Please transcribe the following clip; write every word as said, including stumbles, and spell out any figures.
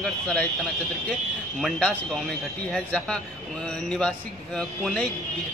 सराय थाना क्षेत्र के मंडास गांव में घटी है, जहां निवासी कोनई।